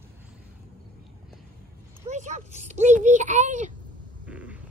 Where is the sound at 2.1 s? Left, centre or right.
Right.